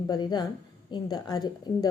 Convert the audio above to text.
என்பதைதான் இந்த.